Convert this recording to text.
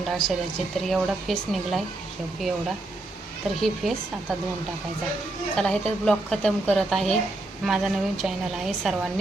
शरीराचे तर एवढा फेस निघला आहे एवढा, तर ही फेस आता धुवून टाकायचा. चला, हे तर ब्लॉग खतम करत आहे. माझा नवीन चॅनल आहे, सर्वांनी.